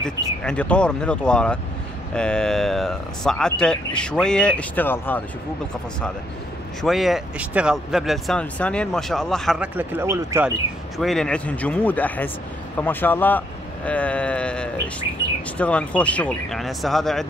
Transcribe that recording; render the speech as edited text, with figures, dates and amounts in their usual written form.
عندي طور من الاطواره، صعدته شوية اشتغل هذا، شوفوه بالقفص هذا شوية اشتغل، ذب لسان لسانين ما شاء الله، حرك لك الأول والتالي شوية لأن عندهن جمود أحس، فما شاء الله اشتغلن خوش شغل. يعني هسه هذا عندنا.